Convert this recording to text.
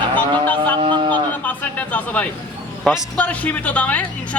কতটা জাতমান, কতটা পার্সেন্টেজ আছে ভাই, একবারে সীমিত দামে।